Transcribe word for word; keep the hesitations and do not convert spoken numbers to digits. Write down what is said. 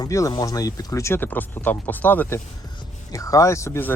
Можна її підключити, просто там поставити. І хай собі.